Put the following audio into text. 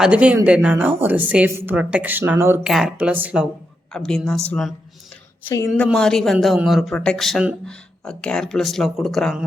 அதுவே வந்து என்னென்னா ஒரு சேஃப் ப்ரொடெக்ஷனான ஒரு care plus love அப்படின்னு தான் சொல்லணும். ஸோ இந்த மாதிரி வந்து அவங்க ஒரு protection, care plus love கொடுக்குறாங்க.